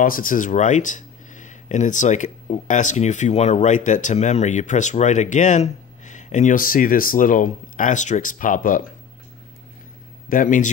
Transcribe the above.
It says write, and it's like asking you if you want to write that to memory. You press write again, and you'll see this little asterisk pop up. That means